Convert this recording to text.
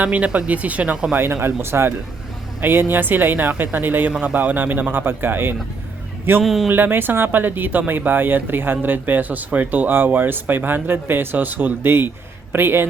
Namin na pagdesisyon ng kumain ng almusal. Ayan nga sila, inaakit na nila yung mga baon namin ng mga pagkain. Yung lamesa nga pala dito may bayad 300 pesos for 2 hours, 500 pesos whole day. Free.